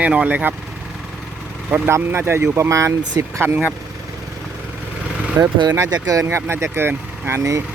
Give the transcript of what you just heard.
น่นอนเลยครับ รถดำน่าจะอยู่ประมาณ 10 คันครับ เพอๆน่าจะเกินครับ น่าจะเกินงานนี้